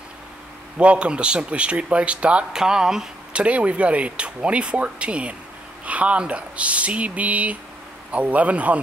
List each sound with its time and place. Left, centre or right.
0.7 s speech: centre
3.4 s speech: right